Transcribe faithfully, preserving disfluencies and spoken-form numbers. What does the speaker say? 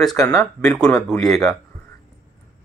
Press करना बिल्कुल मत भूलिएगा।